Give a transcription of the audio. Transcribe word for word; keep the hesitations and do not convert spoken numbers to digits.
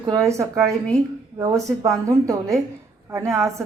शुक्रवारी सकाळी मी व्यवस्थित बांधून ठेवले आणि आज.